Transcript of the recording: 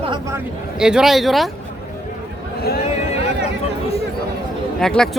এ জোড়া 1 লাখ।